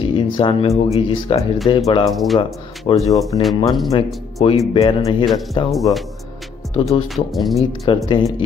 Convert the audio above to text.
इंसान में होगी जिसका हृदय बड़ा होगा और जो अपने मन में कोई बैर नहीं रखता होगा। तो दोस्तों, उम्मीद करते हैं।